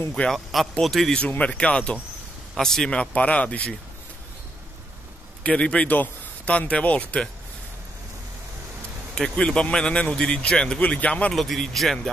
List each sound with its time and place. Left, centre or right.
0.3 s speech: centre
1.4 s a man's voice: centre
5.4 s a man's voice: centre
9.1 s a man's voice: centre
11.3 s speech: centre